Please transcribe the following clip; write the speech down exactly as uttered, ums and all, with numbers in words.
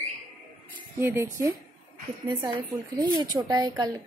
ये देखिए कितने सारे फूल खिले। ये छोटा है कल।